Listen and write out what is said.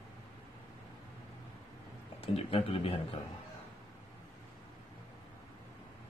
Tunjukkan kelebihan kau.